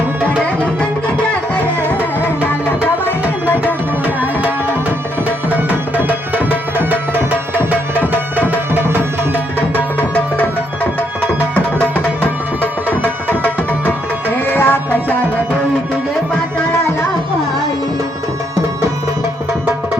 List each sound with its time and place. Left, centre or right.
1.9 s music: left
4.0 s tabla: right
6.0 s tabla: right
9.6 s music: left
13.2 s tabla: left